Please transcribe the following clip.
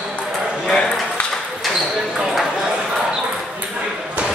Nie.